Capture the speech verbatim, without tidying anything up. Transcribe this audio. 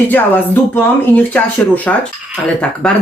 Siedziała z dupą i nie chciała się ruszać, ale tak, bardzo.